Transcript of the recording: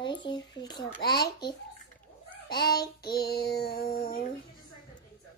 Thank you. Thank you.